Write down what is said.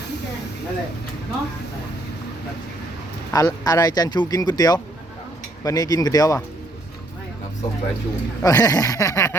อะไรจันชูกินก๋วยเตี๋ยว วันนี้กินก๋วยเตี๋ยวป่ะ น้ำส้มสายชู